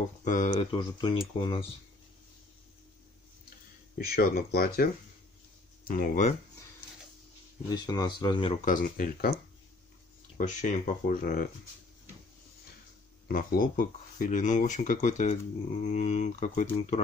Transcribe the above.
Это уже туника у нас. Еще одно платье. Новое. Здесь у нас размер указан L. По ощущениям похоже на хлопок. Или, ну, в общем, какой-то натуральный.